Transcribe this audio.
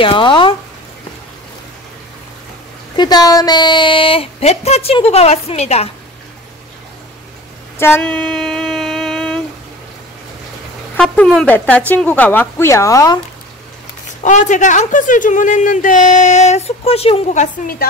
그 다음에 베타 친구가 왔습니다. 짠! 하프문 베타 친구가 왔고요. 제가 암컷을 주문했는데 수컷이 온 것 같습니다.